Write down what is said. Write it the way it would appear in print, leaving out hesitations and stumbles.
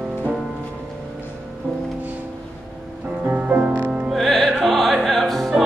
When I have